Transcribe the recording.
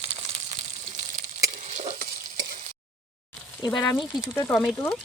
এবার আমি কিছুটা টমেটো